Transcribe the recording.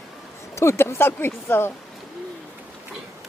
돌담 쌓고 있어.